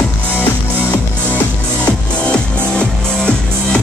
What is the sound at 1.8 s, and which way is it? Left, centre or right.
Music, left.